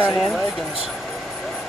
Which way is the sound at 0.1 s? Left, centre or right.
Centre.